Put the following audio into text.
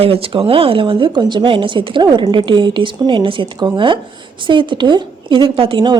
வச்சுக்கோங்க. அதில் வந்து கொஞ்சமாக எண்ணெய் சேர்த்துக்கிறேன். ஒரு 2 டீஸ்பூன் எண்ணெய் சேர்த்துக்கோங்க. சேர்த்துட்டு இதுக்கு பார்த்திங்கன்னா.